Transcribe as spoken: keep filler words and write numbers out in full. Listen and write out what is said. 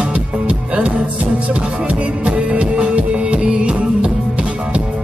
And it's such a pretty day.